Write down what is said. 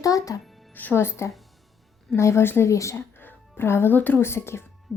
Тата. Шосте. Найважливіше правило трусиків.